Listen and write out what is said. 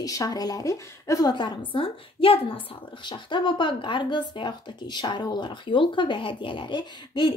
İşarələri övladlarımızın yadına salırıq. Şaxta baba, qar qız və yaxud da ki, işarə olaraq yolka və hədiyyələri qeyd.